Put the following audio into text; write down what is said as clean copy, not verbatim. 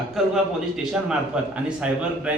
अक्कलकुवा police station मार्फत आणि सायबर क्राईम.